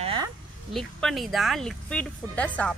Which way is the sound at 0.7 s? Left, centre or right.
Centre.